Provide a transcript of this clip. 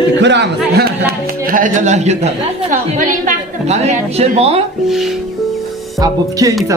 Ko'ramiz. Hayajonlanib ketadi. Sog' bo'ling, baxtim. Qani, she'r bormi? Ha, bu keyingi.